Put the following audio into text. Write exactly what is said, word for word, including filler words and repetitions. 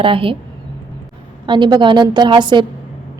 आहे. आणि बघा, नंतर हा सेप.